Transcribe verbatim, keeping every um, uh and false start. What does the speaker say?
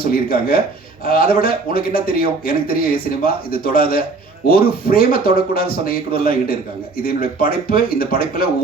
சொல்லியிருக்காங்க. அஹ் அதை விட உனக்கு என்ன தெரியும், எனக்கு தெரியும் என் சினிமா, இது தொடாத, ஒரு ஃப்ரேமை தொடக்கூடாதுன்னு சொன்ன இயக்குநர்லாம் என்கிட்ட இருக்காங்க. இது என்னுடைய படைப்பு. இந்த படைப்பில்.